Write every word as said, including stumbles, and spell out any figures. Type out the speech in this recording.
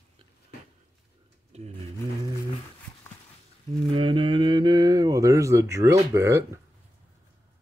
No, no, no, no. Well, there's the drill bit.